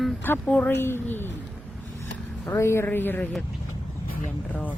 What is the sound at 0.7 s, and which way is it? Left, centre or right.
Speech, left.